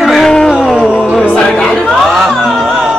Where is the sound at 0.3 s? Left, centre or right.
Centre.